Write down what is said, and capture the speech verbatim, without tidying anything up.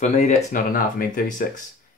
For me, that's not enough. I mean, thirty-six.